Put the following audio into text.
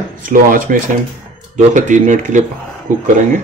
Slow आंच में इसे हम 2 से 3 मिनट के लिए कुक करेंगे।